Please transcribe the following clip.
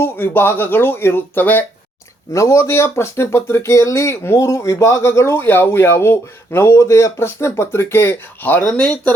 ವಿಭಾಗಗಳು ಇರುತ್ತವೆ. ನವೋದಯ ಪ್ರಶ್ನೆ ಪತ್ರಿಕೆಯಲ್ಲಿ ಮೂರು ವಿಭಾಗಗಳು ಯಾವುವು? ನವೋದಯ ಪ್ರಶ್ನೆ ಪತ್ರಿಕೆ 6ನೇ.